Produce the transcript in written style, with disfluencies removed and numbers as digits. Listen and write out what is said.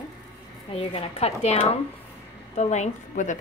Now you're going to cut down the length with a